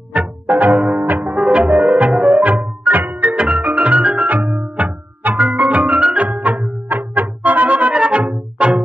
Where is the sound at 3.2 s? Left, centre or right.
Centre.